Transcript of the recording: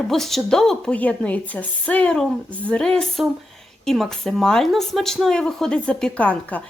Гарбуз чудово поєднується з сиром, з рисом і максимально смачною виходить запіканка.